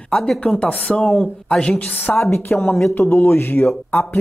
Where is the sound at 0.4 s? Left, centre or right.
Left.